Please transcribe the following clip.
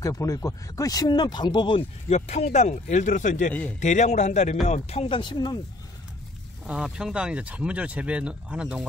이렇게 보내있고, 그 심는 방법은 이거 평당 예를 들어서 이제 예. 대량으로 한다면 평당 심는 평당 이제 전문적으로 재배하는 농가.